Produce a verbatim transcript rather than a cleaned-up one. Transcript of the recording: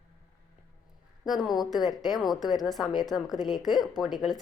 ഇതൊന്ന് മൂത്ത് വരട്ടെ. മൂത്ത് വരുന്ന സമയത്ത് നമുക്കിതിലേക്ക് പൊടികൾ